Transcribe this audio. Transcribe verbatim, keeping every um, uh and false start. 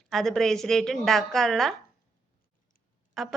അത് ബ്രേസ്ലെറ്റ് ഉണ്ടാക്കാനുള്ള. അപ്പം.